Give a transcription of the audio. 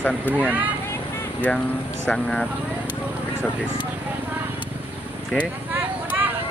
Hunian yang sangat eksotis. Oke.